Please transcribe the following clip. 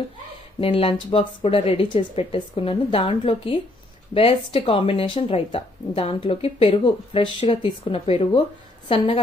నేను lunch box కూడా ready చేసి పెట్టేసుకున్నాను. దాంట్లోకి బెస్ట్ కాంబినేషన్ రైతా. దాంట్లోకి పెరుగు, ఫ్రెష్గా తీసుకున్న పెరుగు సన్నగా.